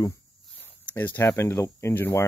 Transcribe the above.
Is tap into the engine wire.